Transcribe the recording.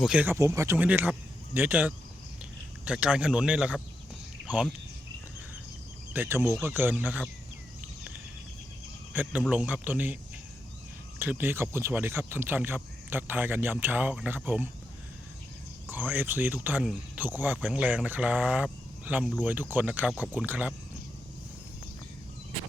โอเคครับผมพักชมนี้ครับ เดี๋ยวจะ จัดการขนุนนี่แหละครับ หอม เตะจมูกก็เกินนะครับ เพชรดำรงครับตัวนี้ คลิปนี้ขอบคุณสวัสดีครับสั้นๆครับ ทักทายกันยามเช้านะครับผม ขอ FC ทุกท่านสุขภาพแข็งแรงนะครับร่ำรวยทุกคนนะครับ ขอบคุณครับ